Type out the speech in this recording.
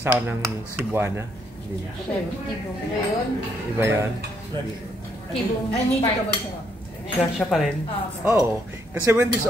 Asawa ng Cebuana? Hindi na. Iba yun? Kibong. I need to double check. Siya pa rin? Oo. Kasi when this